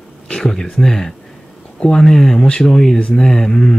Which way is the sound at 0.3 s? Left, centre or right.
Centre.